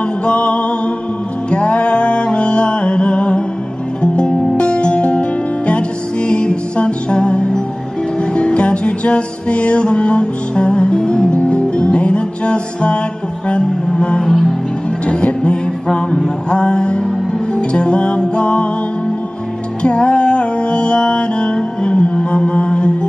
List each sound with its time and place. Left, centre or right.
0.2 s music: left
14.2 s music: centre
15.0 s music: left
19.8 s music: left